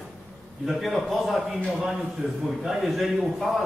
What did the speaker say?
I dopiero po zaopiniowaniu przez wójta, jeżeli uchwała